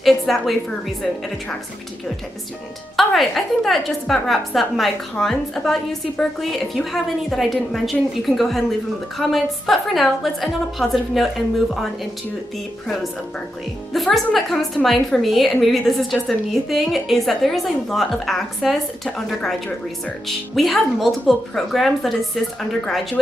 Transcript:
It's that way for a reason. It attracts a particular type of student. Alright, I think that just about wraps up my cons about UC Berkeley. If you have any that I didn't mention, you can go ahead and leave them in the comments. But for now, let's end on a positive note and move on into the pros of Berkeley. The first one that comes to mind for me, and maybe this is just a me thing, is that there is a lot of access to undergraduate research. We have multiple programs that assist undergraduates